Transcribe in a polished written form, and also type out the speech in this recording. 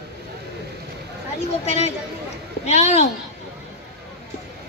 सारी वो कहना है जल्दी। मैं आ रहा हूँ।